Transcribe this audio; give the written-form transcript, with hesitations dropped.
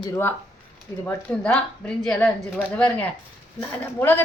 5 ரூபா. இது மட்டும்தான் பிரிஞ்சி இலை 5 ரூபா. இது பாருங்க, உலக.